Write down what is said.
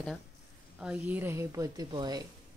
और ये रहे बर्थडे बॉय।